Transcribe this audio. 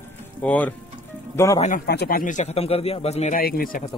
और दोनों भाई ने पांचों पांच मिर्चा खत्म कर दिया, बस मेरा एक मिर्चा खत्म।